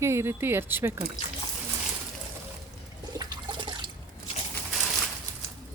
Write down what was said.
ಈ ರೀತಿ ಎರಚಬೇಕಾಗುತ್ತೆ.